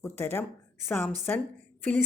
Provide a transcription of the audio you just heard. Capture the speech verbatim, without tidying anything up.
ഉത്തരം: സാംസൺ.